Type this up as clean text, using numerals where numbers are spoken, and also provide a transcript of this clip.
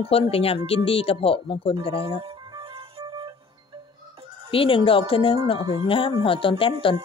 ຄົນກໍຫຍ້ຳກິນດີກະເພາະ ບາງຄົນກໍໄດ້ເນາະ. ປີໜຶ່ງດອກເທື່ອໜຶ່ງເນາະ ເຮີ້ຍ ງາມ ຮອດຕອນແຕນຕອນ